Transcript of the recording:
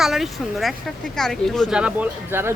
কালারই সুন্দর, একটার থেকে আরেকটা। এগুলো যারা।